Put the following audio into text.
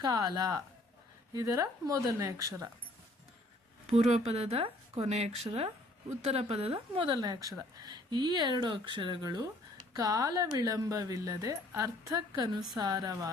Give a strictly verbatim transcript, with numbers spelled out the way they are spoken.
ಕಾಲ ಇದರ ಮೊದಲನೇ ಅಕ್ಷರ. ಪೂರ್ವ ಪದದ ಕೊನೆಯ ಅಕ್ಷರ, ಉತ್ತರ ಪದದ ಮೊದಲನೇ ಅಕ್ಷರ. ಈ ಎರಡು ಅಕ್ಷರಗಳು ಕಾಲ ವಿಳಂಬವಿಲ್ಲದೆ ಅರ್ಥಕ್ಕನುಸಾರವಾಗಿ.